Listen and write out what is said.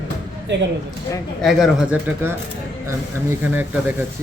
11,000। 11,000 টাকা। আমি এখানে একটা দেখাচ্ছি।